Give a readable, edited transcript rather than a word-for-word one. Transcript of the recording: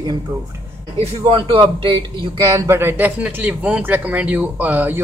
Improved. If you want to update, you can, but I definitely won't recommend you.